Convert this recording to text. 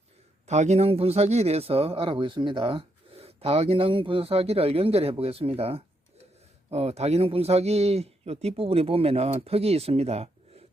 다기능 분사기에 대해서 알아보겠습니다. 다기능 분사기를 연결해 보겠습니다. 다기능 분사기 요 뒷부분에 보면은 턱이 있습니다.